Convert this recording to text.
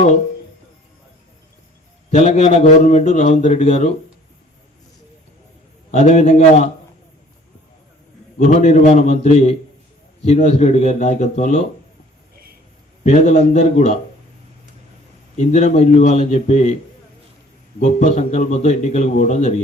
Telangana government Revanth Reddy గారు, అదేవిధంగా గృహ నిర్మాణ మంత్రి శ్రీనివాసరెడ్డి గారి నాయకత్వంలో పేదలందరికీ కూడా ఇందిరమ్మ ఇల్లు ఇవ్వాలని చెప్పి గొప్ప సంకల్పంతో ఎన్నికలకు పోవడం జరిగింది.